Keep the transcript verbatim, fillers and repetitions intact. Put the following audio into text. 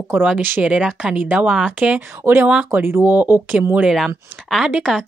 Gũkorwo agĩcerera kanitha wake ũrĩa wakorirwo ũkĩmũrera. Andĩka.